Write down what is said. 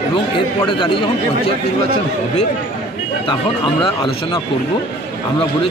এবং এরপরে দাঁড়িয়ে যখন পঞ্চায়েত নির্বাচন হবে তখন আমরা আলোচনা করব। আমরা বলে।